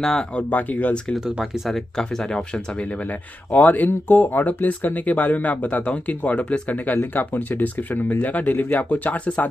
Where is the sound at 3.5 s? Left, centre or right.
Left.